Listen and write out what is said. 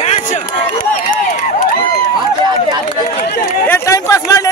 Time pass ಮಾಡ್ಲಿ.